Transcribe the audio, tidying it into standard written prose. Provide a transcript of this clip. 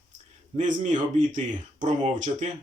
Не зміг обійти, промовчати.